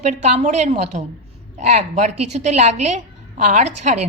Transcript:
কামড়ের মতন, একবার কিছুতে লাগলে আর ছাড়ে।